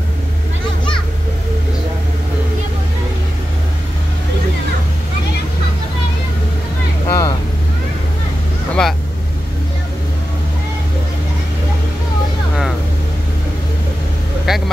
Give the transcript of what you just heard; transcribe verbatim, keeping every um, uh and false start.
Hmm. Ha. Nampak? Ha. Kan.